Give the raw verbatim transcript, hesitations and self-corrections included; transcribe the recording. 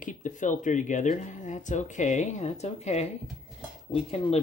Keep the filter together. That's okay. That's okay. We can live.